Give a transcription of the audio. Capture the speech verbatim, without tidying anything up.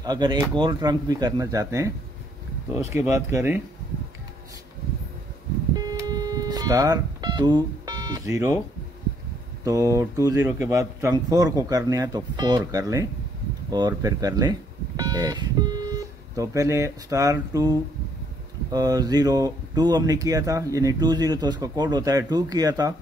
अगर एक और ट्रंक भी करना चाहते हैं तो उसके बाद करें star to zero, तो टू ज़ीरो के बाद ट्रंक फोर को करने हैं तो फोर कर लें और फिर कर लें हैश। तो पहले star to zero two हमने किया था, यानी टू ज़ीरो तो उसका कोड होता है, टू किया था।